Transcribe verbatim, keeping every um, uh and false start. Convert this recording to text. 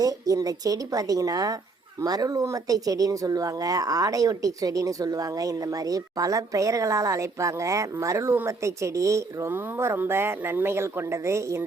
இந்த செடி பார்த்தீங்கன்னா மருளூமத்தை செடின்னு சொல்லுவாங்க, ஆடையொட்டி செடின்னு சொல்லுவாங்க. இந்த மாதிரி பல பெயர்களால் அழைப்பாங்க. மருளூமத்தை செடி ரொம்ப ரொம்ப நன்மைகள் கொண்டது. இந்த.